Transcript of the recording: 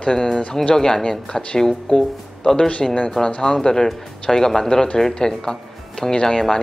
같은 성적이 아닌 같이 웃고 떠들 수 있는 그런 상황들을 저희가 만들어 드릴 테니까 경기장에 많이.